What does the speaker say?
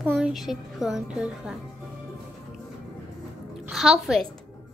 6.25. How fast?